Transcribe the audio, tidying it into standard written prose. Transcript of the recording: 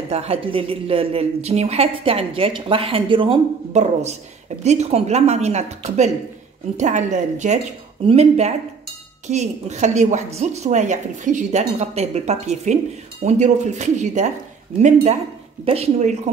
هاد الجنيوحات تاع الدجاج راح نديرهم بالروز. بديت لكم ب la marinade قبل نتاع الدجاج، ومن بعد كي نخليه واحد زوج سوايع في الفريجيدير نغطيه بال papier film ونديرو في الفريجيدير. من بعد باش نوري لكم.